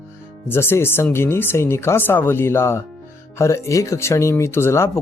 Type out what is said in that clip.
जसे संगिनी सैनिका सावलीला, हर एक क्षणी मी तुझला.